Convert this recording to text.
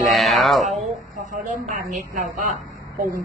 แล้ว พอเขาเริ่มบานเม็ดเราก็ปรุง